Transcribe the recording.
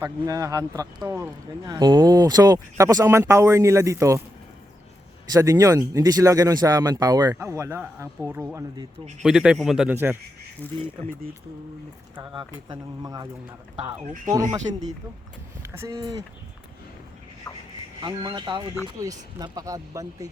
Pag nga hand tractor, ganyan. Oh, so tapos ang manpower nila dito, isa din yon. Hindi sila ganun sa manpower. Ah, wala. Ang puro ano dito. Pwede tayo pumunta doon, sir. Hindi kami dito nakakakita ng mga yung tao. Puro machine dito. Kasi ang mga tao dito is napaka-advantage.